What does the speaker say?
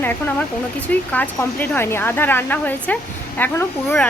এখন আমার কোনো কিছুই কাজ কমপ্লিট হয়নি, আধা রান্না হয়েছে, এখনও পুরো।